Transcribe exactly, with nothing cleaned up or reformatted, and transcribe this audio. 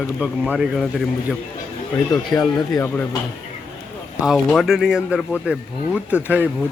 લગભગ મારી ગણતરી મુજબ, એ તો ખ્યાલ નથી આપણે બધું. આ વડની અંદર પોતે ભૂત થઈ ભૂત.